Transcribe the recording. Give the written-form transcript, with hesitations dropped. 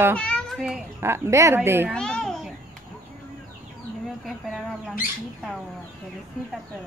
Sí. Ah, verde. Yo veo que esperaba a Blanquita o a Teresita, pero.